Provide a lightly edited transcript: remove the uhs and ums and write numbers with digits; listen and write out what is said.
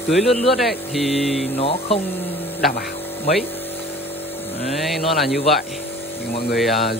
Tưới lướt lướt ấy thì nó không đảm bảo mấy. Đấy, nó là như vậy. Thì mọi người.